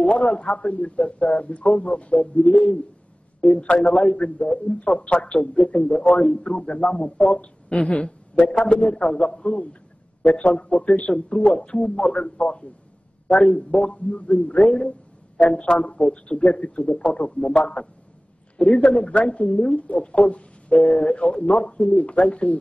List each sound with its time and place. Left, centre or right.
0.0 s a man's voice: centre
0.6 s a man's voice: left
14.1 s a man's voice: left
15.7 s a man's voice: left
20.2 s a sound: left
20.9 s a man's voice: left